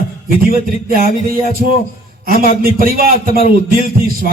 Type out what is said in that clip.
વિધિવત રીતે આવી રહ્યા છો. આમ આદમી પરિવાર તમારું દિલથી સ્વાગત.